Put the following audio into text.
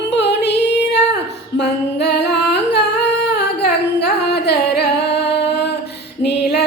నీర మంగళాంగా Gangadhara. Neela.